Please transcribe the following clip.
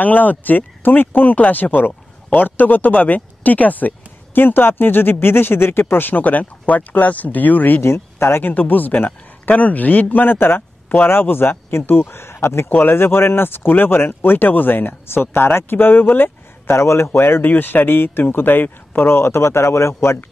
বাংলা হচ্ছে তুমি কোন ক্লাসে পড়ো। অর্থগতভাবে ঠিক আছে, কিন্তু আপনি যদি বিদেশিদেরকে প্রশ্ন করেন what class do you read in, তারা কিন্তু বুঝবে না। কারণ রিড মানে তারা পড়া বোঝা, কিন্তু আপনি কলেজে পড়েন না স্কুলে পড়েন ওইটা বোঝায় না। সো তারা কিভাবে বলে? তারা বলে where do you study, তুমি কোথায় পড়ো, অথবা তারা বলে হোয়াট